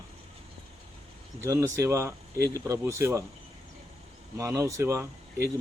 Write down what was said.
જન સેવા એ જ પ્રભુ સેવા, માનવ સેવા એ જ.